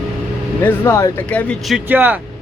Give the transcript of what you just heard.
Не знаю, таке відчуття.